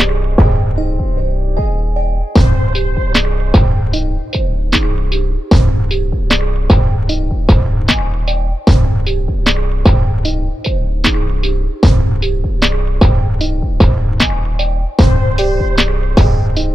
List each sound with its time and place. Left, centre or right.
0.0 s music: centre
2.3 s music: centre